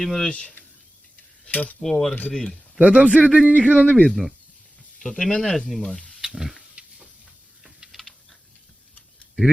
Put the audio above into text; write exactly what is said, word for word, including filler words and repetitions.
Володимирович, шеф-повар гриль. Та там всередині ніхрена не видно. То ти мене знімай.